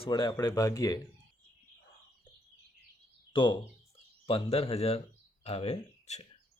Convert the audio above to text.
વડે આપણે ભાગીએ તો 15,000 આવે છે.